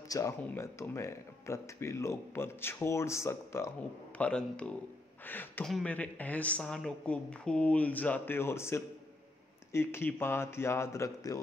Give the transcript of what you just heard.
चाहूं मैं तुम्हें पृथ्वी लोक पर छोड़ सकता हूं, परंतु तुम मेरे एहसानों को भूल जाते हो और सिर्फ एक ही बात याद रखते हो।